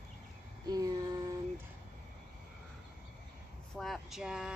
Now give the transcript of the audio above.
And flapjack.